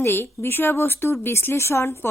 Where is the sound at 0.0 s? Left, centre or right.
Left.